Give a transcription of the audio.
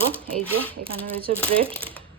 এই যে এখানে রয়েছে ব্রেড।